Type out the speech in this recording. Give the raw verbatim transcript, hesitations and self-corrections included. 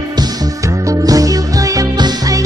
Người yêu ơi em van anh.